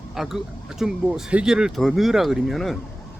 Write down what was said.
좀 뭐 세 개를 더 넣으라 그러면은.